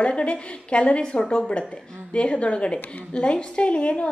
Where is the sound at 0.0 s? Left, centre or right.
Left.